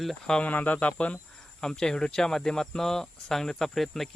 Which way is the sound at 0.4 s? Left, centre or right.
Left.